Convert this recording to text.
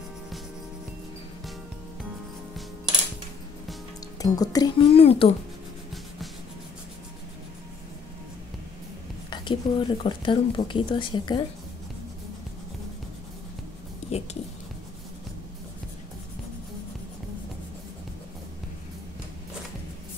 Tengo 3 minutos. Aquí puedo recortar un poquito hacia acá. Y aquí.